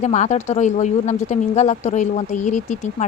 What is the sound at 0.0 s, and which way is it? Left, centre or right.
Speech, left.